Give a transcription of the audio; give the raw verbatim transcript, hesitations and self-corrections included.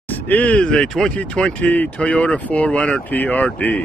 This is a twenty twenty Toyota four runner T R D.